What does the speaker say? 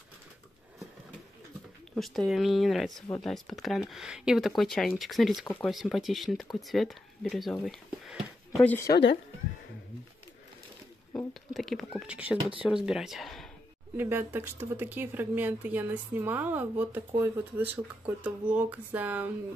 Потому что мне не нравится вода из-под крана. И вот такой чайничек. Смотрите, какой симпатичный такой цвет, бирюзовый. Вроде все, да? Вот такие покупочки. Сейчас буду все разбирать. Ребят, так что вот такие фрагменты я наснимала. Вот такой вот вышел какой-то влог за